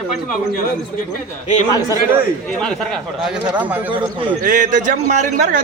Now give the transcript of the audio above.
ए, मागे सरका, ए, मागे सरका थोडं. मागे सरा, मागे सरा थोडं. ए, ते जंप मारीन बरं का.